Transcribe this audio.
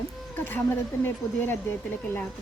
കഥാമൃതത്തിന്റെ പുതിയൊരു അധ്യായത്തിലേക്ക് എല്ലാവർക്കും.